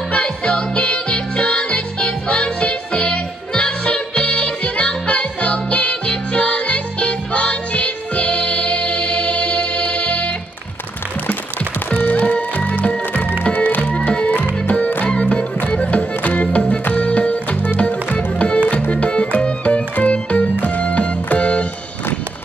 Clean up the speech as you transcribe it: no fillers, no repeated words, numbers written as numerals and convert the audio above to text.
Поселке девчоночки звонче всех. В нашем песенном поселке девчоночки звонче всех.